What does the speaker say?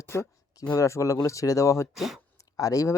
কীভাবে রসগোল্লাগুলো ছেড়ে দেওয়া হচ্ছে। আর এইভাবে।